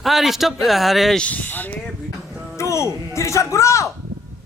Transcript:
আর stop, আরে। 2 3 shot ঘুরো।